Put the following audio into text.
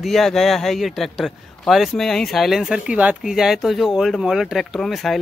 दिया गया है ये ट्रैक्टर। और इसमें यहीं साइलेंसर की बात की जाए तो जो ओल्ड मॉडल ट्रैक्टरों में।